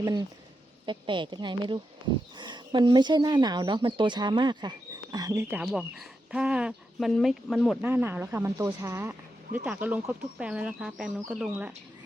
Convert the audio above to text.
มัน แปลกๆยังไงไม่รู้ มันไม่ใช่หน้าหนาวเนาะ มันโตช้ามากค่ะ นี่จ๋าบอก ถ้ามันไม่ มันหมดหน้าหนาวแล้วค่ะ มันโตช้านี่จ๋าก็ลงครบทุกแปลงแล้วนะคะ แปลงนู้นก็ลงแล้ว